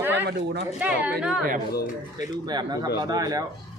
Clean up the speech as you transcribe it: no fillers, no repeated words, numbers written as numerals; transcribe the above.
ค่อยมาดูเนาะไปดูแบบนะครับเราได้แล้ว